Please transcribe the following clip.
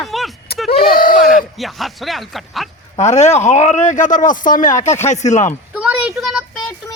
আরে হরে গাদার বাচ্চা, আমি একা খাইছিলাম। তোমার এইটুকু না পেট, তুমি।